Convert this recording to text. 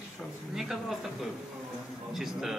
Мне казалось такой чисто.